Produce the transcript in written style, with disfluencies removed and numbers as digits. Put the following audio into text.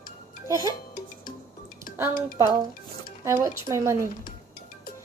Ang pao. I watch my money.